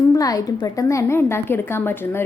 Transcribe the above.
സിമ്പിളായിട്ടും പെട്ടെന്ന് തന്നെ ഉണ്ടാക്കിയെടുക്കാൻ പറ്റുന്ന.